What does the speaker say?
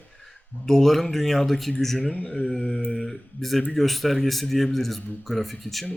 Doların dünyadaki gücünün bize bir göstergesi diyebiliriz bu grafik için.